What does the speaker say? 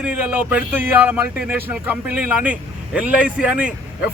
కంపెనీలలో పెడుతూ ఇవాళ మల్టీనేషనల్ కంపెనీలు అని, ఎల్ఐసి అని,